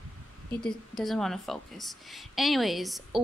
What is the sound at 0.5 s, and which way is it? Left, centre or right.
Speech, centre.